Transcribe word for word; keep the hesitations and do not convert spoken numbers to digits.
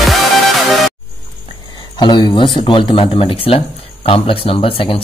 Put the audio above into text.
Hello viewers, twelfth மேத்தமெட்டிக்ஸில் complex number second.